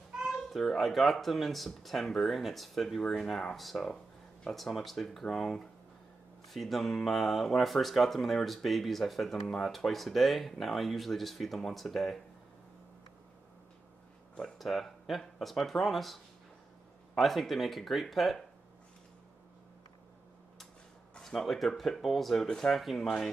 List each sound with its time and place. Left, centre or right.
0.1 s a sound: centre
0.5 s speech: centre
14.6 s speech: centre
17.2 s speech: centre
21.2 s speech: centre